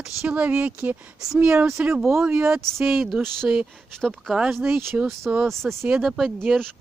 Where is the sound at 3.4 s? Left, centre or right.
Centre.